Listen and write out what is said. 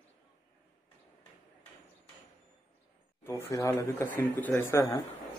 तो फिलहाल अभी का सीन कुछ ऐसा है।